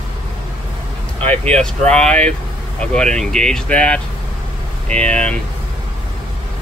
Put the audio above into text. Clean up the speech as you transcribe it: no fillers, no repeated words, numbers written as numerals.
IPS drive. I'll go ahead and engage that and